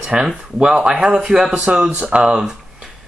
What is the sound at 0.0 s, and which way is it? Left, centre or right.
Speech, right.